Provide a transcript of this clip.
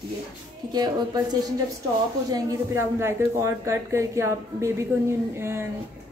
है, ठीक है। और पल्सेशन जब स्टॉप हो जाएंगी तो फिर आप umbilical cord cut करके आप बेबी को।